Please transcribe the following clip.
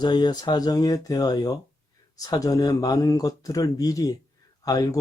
사정에 대하여 사전에 많은 것들을 미리 알고.